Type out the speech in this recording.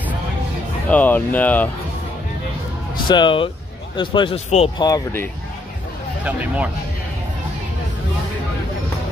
Oh no. So this place is full of poverty. Tell me more.